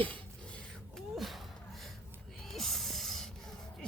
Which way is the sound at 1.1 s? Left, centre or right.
Centre.